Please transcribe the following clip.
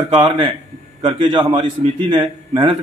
सरकार ने करके या हमारी समिति ने मेहनत।